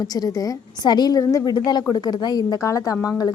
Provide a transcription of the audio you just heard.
ஆரம்பிச்சிருது. சளியிலிருந்து விடுதலை கொடுக்கறதா இந்த காலத்து அம்மாங்களுக்கு.